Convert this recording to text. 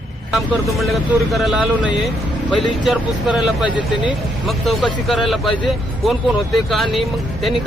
काम करतो म्हणलं का चोरी करायला आलो नाहीये. पहिले विचारपूस करायला पाहिजे त्यांनी, मग चौकशी करायला पाहिजे कोण कोण होते का नाही, मग त्यांनी.